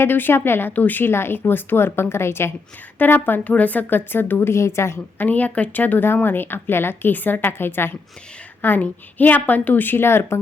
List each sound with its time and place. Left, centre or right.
0.0 s speech: left
3.2 s speech: left
5.2 s speech: left